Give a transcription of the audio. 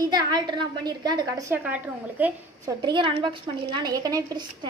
இதை ஆல்டர்லாம் பண்ணியிருக்கேன், அதை கடைசியாக காட்டுறேன் உங்களுக்கு. So trigger unbox பண்ணிடலாம். நான் ஏற்கனவே பிரிச்சிட்டேன்.